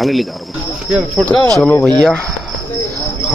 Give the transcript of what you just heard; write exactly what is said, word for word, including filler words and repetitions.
ले जा रहा हूँ। तो चलो भैया।